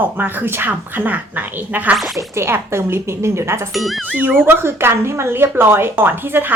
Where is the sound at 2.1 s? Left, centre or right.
Right.